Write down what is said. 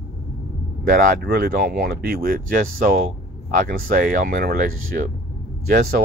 that I really don't want to be with, just so I can say I'm in a relationship, just so